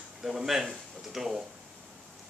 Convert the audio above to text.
There were men at the door.